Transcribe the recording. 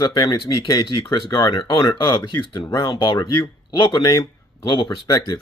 What's up, family? It's me, KG, Chris Gardner, owner of the Houston Roundball Review. Local name, global perspective.